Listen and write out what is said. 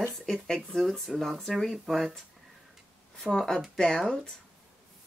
It exudes luxury, but for a belt,